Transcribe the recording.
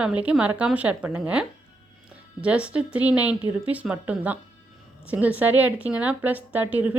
ஃபேமிலிக்கு மறக்காமல் ஷேர் பண்ணுங்கள். ஜஸ்ட்டு 390 ருபீஸ் மட்டும்தான். சிங்கிள் சாரீ எடுத்திங்கன்னா ப்ளஸ் 30 ருபீஸ்.